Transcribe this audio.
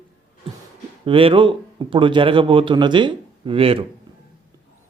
వేరు, ఇప్పుడు జరగబోతున్నది వేరు.